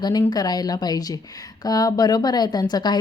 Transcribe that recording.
Bargaining करायला पाहिजे का? बरोबर आहे त्यांचं काही.